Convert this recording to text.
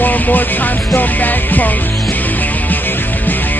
One more time, scumbag punk.